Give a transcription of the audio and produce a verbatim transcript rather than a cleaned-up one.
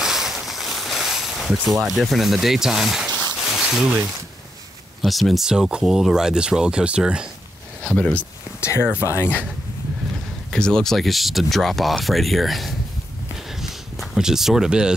Looks a lot different in the daytime. Absolutely. Must have been so cool to ride this roller coaster. I bet it was terrifying because it looks like it's just a drop off right here, which it sort of is.